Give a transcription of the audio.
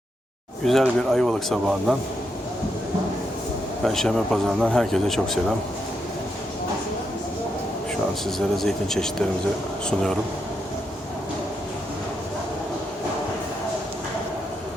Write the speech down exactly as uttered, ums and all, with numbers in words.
Güzel bir Ayvalık sabahından, Perşembe pazarından herkese çok selam. Şu an sizlere zeytin çeşitlerimizi sunuyorum.